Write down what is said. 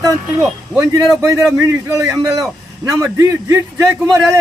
ಅಂತಂದ್ರು ಒಂದಿನ ಬೈದಾರ ಮಿನಿಸ್ಟರ್ಗಳು, MLA. ನಮ್ಮ ಡಿ ಜಯಕುಮಾರ್ ಎಲ್ಲ.